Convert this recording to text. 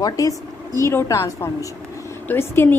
What is E row transformation? तो इसके